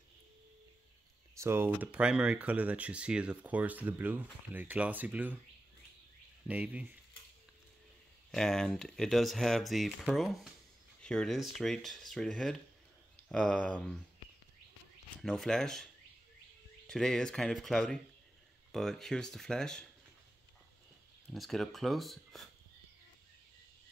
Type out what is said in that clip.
So the primary color that you see is of course the blue, like glossy blue, navy. And it does have the pearl. Here it is, straight ahead. No flash. Today is kind of cloudy, but here's the flash. Let's get up close.